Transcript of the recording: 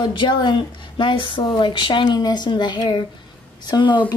Gel and nice little like shininess in the hair. Some little